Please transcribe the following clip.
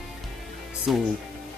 So.